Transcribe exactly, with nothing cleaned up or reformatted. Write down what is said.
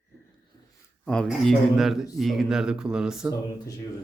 Abi iyi Sağ olun, günlerde iyi sağ olun. günlerde kullanırsın. Sağ olun, teşekkür ederim.